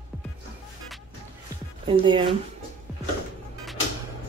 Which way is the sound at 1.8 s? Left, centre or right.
Centre.